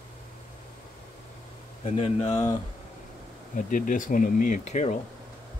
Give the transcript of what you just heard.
And then I did this one of me and Carol.